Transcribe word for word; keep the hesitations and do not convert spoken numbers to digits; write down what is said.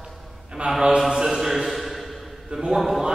And my brothers and sisters, the more blind